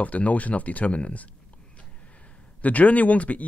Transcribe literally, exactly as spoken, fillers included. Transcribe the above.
Of the notion of determinants. The journey won't be